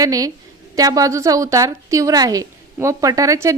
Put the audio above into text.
त्या बाजूचा उतार तीव्र आहे व पठाराच्या.